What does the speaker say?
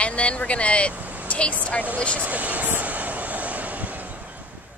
And then we're gonna taste our delicious cookies.